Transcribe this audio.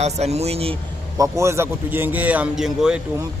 Hassan Mwinyi kwa kuweza kutujengea mjengo wetu.